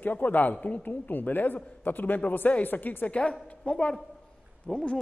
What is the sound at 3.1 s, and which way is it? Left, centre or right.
A woman's voice, left.